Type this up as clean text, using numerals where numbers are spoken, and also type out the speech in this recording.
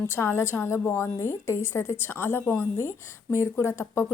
చాలా చాలా బాగుంది, టేస్ట్ అయితే చాలా బాగుంది. మీరు కూడా తప్పకుండా.